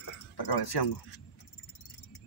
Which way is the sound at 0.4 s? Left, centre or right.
Left.